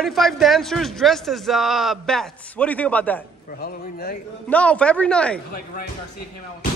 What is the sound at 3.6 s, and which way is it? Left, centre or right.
Speech, left.